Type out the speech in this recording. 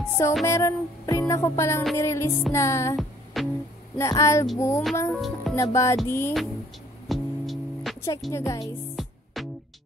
So, meron rin ako palang nirelease na album, na Body. Check nyo guys.